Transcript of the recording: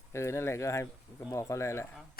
เออ นั่นแหละก็ให้ก็บอกเขาเลยแหละ